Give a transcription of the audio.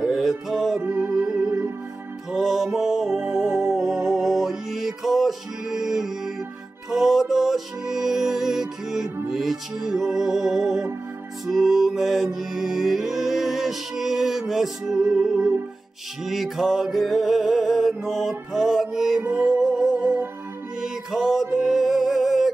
えたる友を生かし、正しき道を常に示す。日陰の谷もいかで。